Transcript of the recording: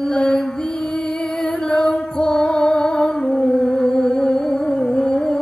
الذين قالوا.